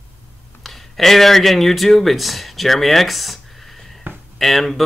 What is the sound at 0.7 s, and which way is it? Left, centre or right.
Speech, centre.